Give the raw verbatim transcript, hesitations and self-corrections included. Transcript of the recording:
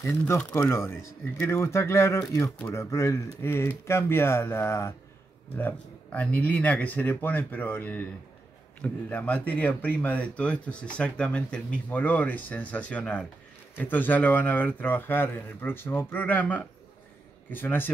En dos colores, el que le gusta claro y oscuro, pero el, eh, cambia la, la anilina que se le pone, pero el, la materia prima de todo esto es exactamente el mismo olor, es sensacional. Esto ya lo van a ver trabajar en el próximo programa, que es una